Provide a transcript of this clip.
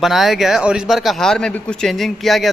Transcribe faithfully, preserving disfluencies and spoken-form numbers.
बनाया गया है। और इस बार का हार में भी कुछ चेंजिंग किया गया।